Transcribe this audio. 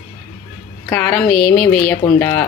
కారం ఏమీ వేయకుండా.